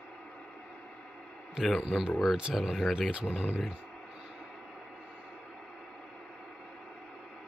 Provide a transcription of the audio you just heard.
I don't remember where it's at on here. I think it's 100.